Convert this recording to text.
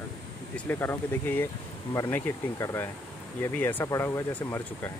इसलिए कर रहा हूँ कि देखिए ये मरने की एक्टिंग कर रहा है, ये भी ऐसा पड़ा हुआ है जैसे मर चुका है।